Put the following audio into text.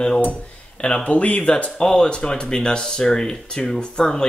Middle, and I believe that's all it's going to be necessary to firmly